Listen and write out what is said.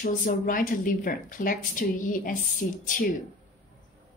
To the right liver collects to ESC2.